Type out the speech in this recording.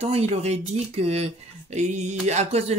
Il aurait dit que à cause de